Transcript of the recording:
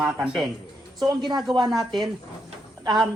Mga kandeng. So ang ginagawa natin,